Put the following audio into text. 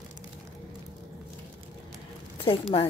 Take my